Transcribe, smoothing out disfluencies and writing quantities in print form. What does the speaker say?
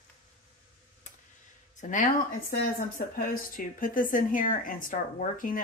So now it says I'm supposed to put this in here and start working it.